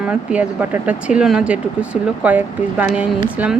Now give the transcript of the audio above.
আমার পেঁয়াজ বাটাটা ছিল না, যেটুকু ছিল কয়েক পিস বানিয়ে নিয়েছিলাম।